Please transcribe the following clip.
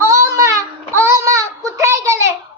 ও মা, ও মা, কোথায় গেলে?